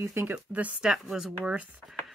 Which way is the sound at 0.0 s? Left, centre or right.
Right.